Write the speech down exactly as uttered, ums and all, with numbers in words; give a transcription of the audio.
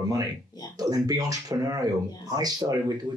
of money. Yeah. But then be entrepreneurial. Yeah. I started with,